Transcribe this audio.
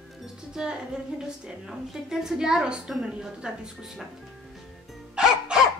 Prostě to je evidentně dost jedno. Teď ten, co dělá roztomilýho, to taky zkusíme.